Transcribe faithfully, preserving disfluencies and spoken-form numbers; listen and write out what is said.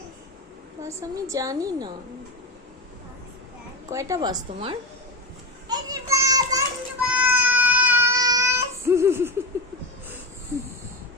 বাস আমি জানি না। কয়টা বাস তোমার?